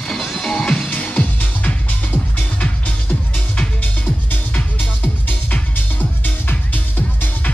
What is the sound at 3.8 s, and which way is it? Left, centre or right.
Music, left.